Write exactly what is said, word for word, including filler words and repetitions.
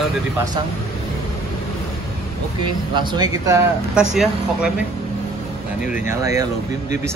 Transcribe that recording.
Udah dipasang. Oke, langsungnya kita tes ya fog lampnya. Nah, ini udah nyala ya, low beam. Dia bisa.